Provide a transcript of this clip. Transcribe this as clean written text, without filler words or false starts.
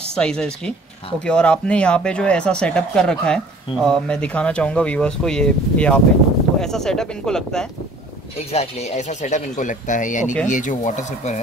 Size है इसकी। हाँ। ओके, और आपने यहाँ पे जो है ऐसा सेटअप कर रखा है, मैं दिखाना चाहूँगा व्यूअर्स को ये यहाँ पे, तो ऐसा सेटअप इनको लगता है। एग्जैक्टली ऐसा सेटअप इनको लगता है, यानी कि ये जो वाटर सिपर है।